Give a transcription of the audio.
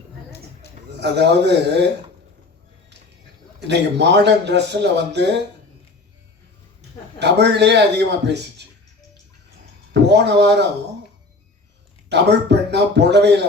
அதாவது இன்னைக்கு மாடர்ன் ட்ரெஸ்ஸில் வந்து தமிழ்லேயே அதிகமாக பேசிச்சு. போன வாரம் தமிழ் பெண்ணா புடவையில்.